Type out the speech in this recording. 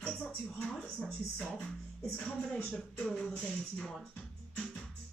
It's not too hard, it's not too soft. It's a combination of all the things you want.